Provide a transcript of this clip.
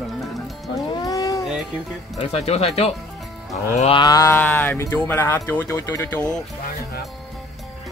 เอ้คิวคิว เออใส่จุใส่จุ โอ้ยมีจูมาแล้วครับจูจูจูจูจู ครับ